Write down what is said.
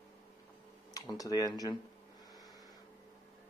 Onto the engine.